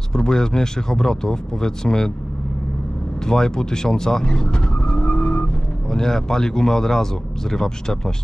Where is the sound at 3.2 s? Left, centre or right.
Centre.